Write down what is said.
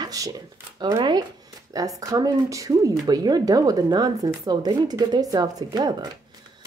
Action, all right? That's coming to you, but you're done with the nonsense, so they need to get themselves together.